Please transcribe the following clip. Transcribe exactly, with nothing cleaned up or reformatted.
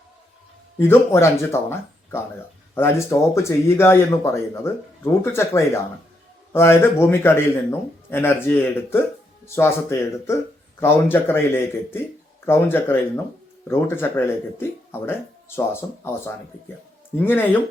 ഇതും ഒരു അഞ്ച് തവണ കാണുക. അതായത് സ്റ്റോപ്പ് ചെയ്യുക എന്ന് പറയുന്നത് റൂട്ട് ചക്രയിലാണ്. അതായത് ഭൂമിക്കടിയിൽ നിന്നും എനർജിയെ എടുത്ത്, ശ്വാസത്തെ എടുത്ത് ക്രൗൺ ചക്രയിലേക്ക് എത്തി, ക്രൗൺ ചക്രയിൽ നിന്നും റൂട്ട് ചക്രയിലേക്ക് എത്തി അവിടെ ശ്വാസം അവസാനിപ്പിക്കുക. ഇങ്ങനെയും.